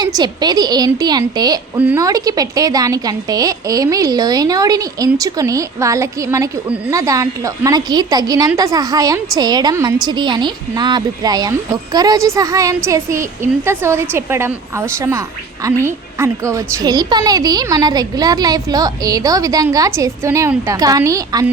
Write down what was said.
నేను చెప్పేది ఏంటి అంటే, ఉన్నోడికి పెట్టేదానికంటే ఏమీ లేనోడిని ఎంచుకుని వాళ్ళకి మనకి ఉన్న దాంట్లో మనకి తగినంత సహాయం చేయడం మంచిది అని నా అభిప్రాయం. ఒక్కరోజు సహాయం చేసి ఇంత సోది చెప్పడం అవసరమా అని అనుకోవచ్చు. హెల్ప్ అనేది మన రెగ్యులర్ లైఫ్లో ఏదో విధంగా చేస్తూనే ఉంటాం, కానీ అన్ని.